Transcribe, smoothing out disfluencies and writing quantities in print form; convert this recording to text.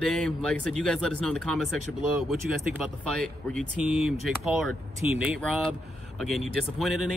Like I said, you guys let us know in the comment section below what you guys think about the fight. Were you team Jake Paul or team Nate Robb? Again, you disappointed in Nate?